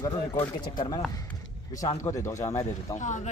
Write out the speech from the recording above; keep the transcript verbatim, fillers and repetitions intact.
करो रिकॉर्ड के चक्कर में ना विशांत को दे दो, चाहे मैं दे देता हूँ।